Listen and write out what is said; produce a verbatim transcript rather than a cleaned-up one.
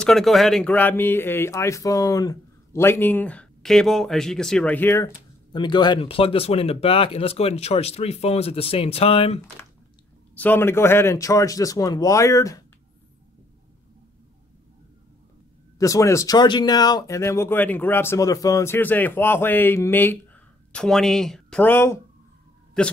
It's gonna go ahead and grab me a iPhone Lightning cable, as you can see right here. Let me go ahead and plug this one in the back, and let's go ahead and charge three phones at the same time. So I'm gonna go ahead and charge this one wired. This one is charging now, and then we'll go ahead and grab some other phones. Here's a Huawei Mate twenty Pro. This